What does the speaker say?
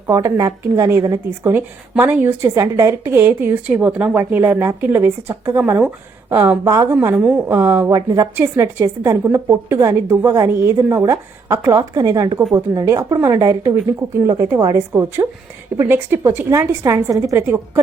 Cotton napkin కానీ ఏదైనా తీసుకొని మనం యూస్ చేసే, అంటే డైరెక్ట్గా ఏదైతే యూస్ చేయబోతున్నాం వాటిని ఇలా నాప్కిన్లో వేసి చక్కగా మనం బాగా మనము వాటిని రబ్ చేసినట్టు చేస్తే దానికి ఉన్న పొట్టు కానీ దువ్వ కానీ ఏదున్నా కూడా ఆ క్లాత్కి అనేది అంటుకోపోతుందండి. అప్పుడు మనం డైరెక్ట్ వీటిని కుకింగ్లోకి అయితే వాడేసుకోవచ్చు. ఇప్పుడు నెక్స్ట్ టిప్ వచ్చి ఇలాంటి స్టాండ్స్ అనేది ప్రతి ఒక్కరి